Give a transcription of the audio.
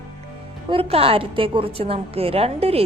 ഒരു കാര്യത്തെക്കുറിച്ച് നമുക്ക് രണ്ട്